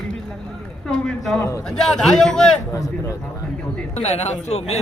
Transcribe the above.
26 धावा. नाही ना.